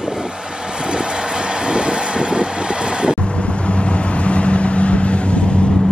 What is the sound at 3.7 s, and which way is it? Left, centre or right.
Vehicle, left.